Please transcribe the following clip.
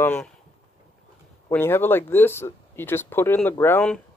When you have it like this, you just put it in the ground.